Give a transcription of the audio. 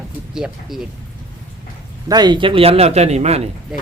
สิเก็บอีก ได้จักเหรียญแล้วแต่นี่มานี่ ได้